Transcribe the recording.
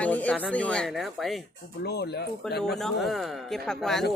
นี้ ตาน้ำ FC ย่อยแล้วไป ภูปโลแล้ว ภูปะโลเนาะ เก็บผักหวาน